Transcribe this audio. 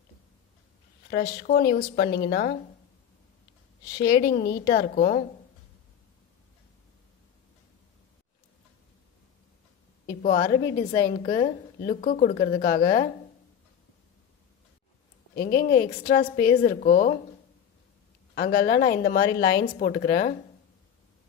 Fresh cone use பண்ணிங்கன்னா shading நீட்டாக இருக்கும். இப்போது அரபி டிசைனுக்கு லுக்கு கொடுக்கறதுக்காக எங்கெங்கே எக்ஸ்ட்ரா ஸ்பேஸ் இருக்கோ அங்கெல்லாம் நான் இந்த மாதிரி லைன்ஸ் போட்டுக்கிறேன்.